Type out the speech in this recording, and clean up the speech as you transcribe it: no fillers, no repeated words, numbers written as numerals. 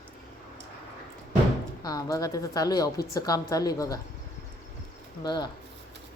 हां, बघा, त्याचं चालू आहे, ऑफिसचं काम चालू आहे. बघा बघा.